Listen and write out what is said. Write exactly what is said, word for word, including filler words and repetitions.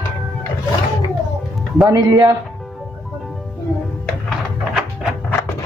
Vanilla.